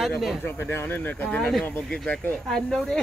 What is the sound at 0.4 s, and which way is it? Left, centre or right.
Speech, left.